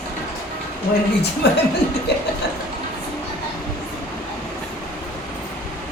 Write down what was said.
वल्लीची bye म्हणते.